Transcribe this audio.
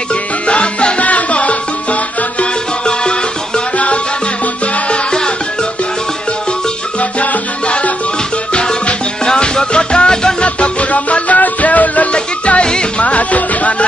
Naso kota gonna tabura malo teulole kitai matu.